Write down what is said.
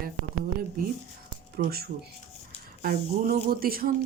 কথা বলে বীর প্রসূন। আর গুণবতী।